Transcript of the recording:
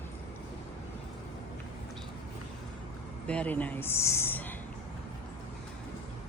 Very nice.